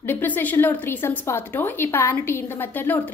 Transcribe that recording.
டிப்ரிசியேஷனில் ஒரு 3 சம்ஸ் பார்த்துட்டோம். இப்போ ஆனுட்டி இந்த மெத்தடில் ஒரு